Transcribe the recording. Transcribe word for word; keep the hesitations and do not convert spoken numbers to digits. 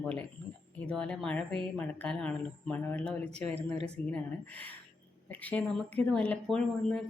പോലെ. ഇതുപോലെ മഴ പെയ്യും, മഴക്കാലമാണല്ലോ, മഴവെള്ളം ഒലിച്ച് വരുന്ന ഒരു സീനാണ്. പക്ഷേ നമുക്കിത് വല്ലപ്പോഴും ഒന്ന്.